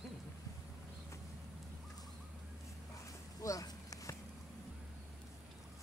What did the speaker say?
Wah.